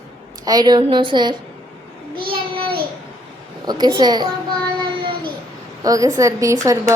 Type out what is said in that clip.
I don't know, sir. B అన్నది. Okay sir. Ball అన్నది. Okay sir, B for.